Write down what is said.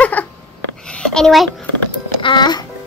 Anyway.